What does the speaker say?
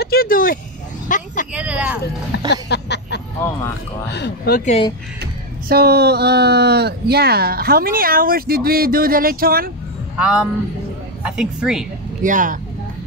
What you doing? To get it out. Oh my God. Okay. So, yeah. How many hours did we do the lechon? I think 3. Yeah.